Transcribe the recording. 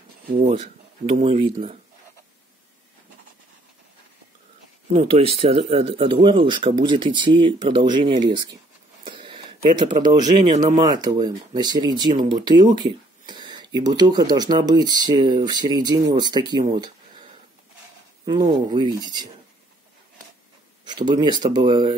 Вот, думаю, видно. Ну, то есть от горлышка будет идти продолжение лески. Это продолжение наматываем на середину бутылки. И бутылка должна быть в середине вот с таким вот, ну, вы видите, чтобы место было.